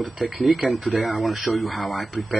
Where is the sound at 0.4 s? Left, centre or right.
Centre.